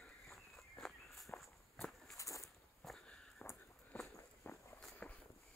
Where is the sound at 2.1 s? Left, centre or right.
Left.